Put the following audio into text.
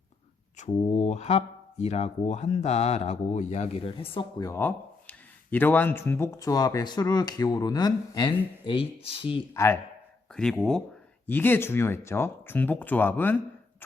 조합이라고 한다라고 이야기를 했었고요. 이러한 중복조합의 수를 기호로는 NHR, 그리고 이게 중요했죠. 중복조합은